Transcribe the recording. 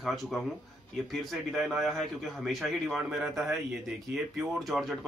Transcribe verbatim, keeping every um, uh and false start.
दिखा चुका हूँ। ये फिर से डिजाइन आया है क्योंकि हमेशा ही डिमांड में रहता है। ये देखिए प्योर जॉर्जेट।